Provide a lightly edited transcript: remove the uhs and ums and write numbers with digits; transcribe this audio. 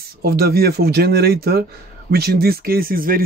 of the VFO generator, which in this case is very